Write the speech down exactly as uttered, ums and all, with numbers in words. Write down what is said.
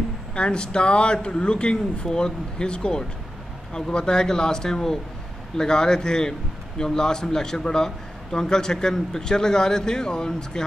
And start looking for his coat. आपको पता है कि लास्ट टाइम वो लगा रहे थे, जो हम last time lecture पढ़ा, तो अंकल छक्कन पिक्चर लगा रहे थे और उनके।